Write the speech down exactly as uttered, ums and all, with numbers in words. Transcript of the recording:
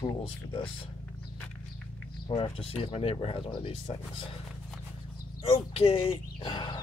Tools for this. We'll have to see if my neighbor has one of these things. Okay.